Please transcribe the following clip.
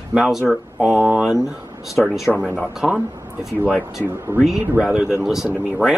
Mauser on startingstrongman.com if you like to read rather than listen to me rant.